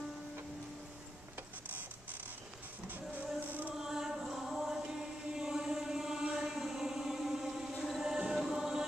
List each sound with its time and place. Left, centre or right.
2.9 s music: right
3.8 s chant: centre